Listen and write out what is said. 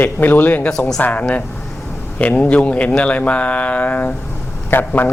ด็กไม่รู้เรื่องก็สงสารนะ เห็นยุงเห็นอะไรมา กัดมัน